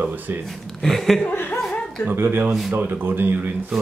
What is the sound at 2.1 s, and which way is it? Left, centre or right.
Speech, right.